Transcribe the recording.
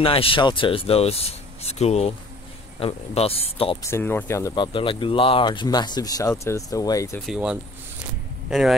Nice shelters, those school bus stops in North Yunderup. They're like large, massive shelters to wait if you want. Anyway,